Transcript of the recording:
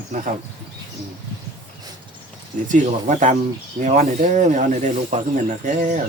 นะครับ นี่ซี่ก็บอกว่าตามแม่ออนนี่เด้อแม่ออนนี่เด้อหลวงพ่อคือแม่นนะแท้